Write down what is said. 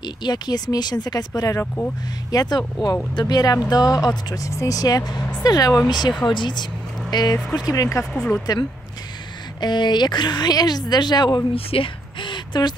jaki jest miesiąc, jaka jest pora roku. Ja to, wow, dobieram do odczuć. W sensie zdarzało mi się chodzić w krótkim rękawku w lutym. Jak również zdarzało mi się, to już